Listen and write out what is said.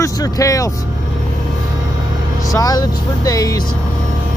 Rooster tails. Silage for days.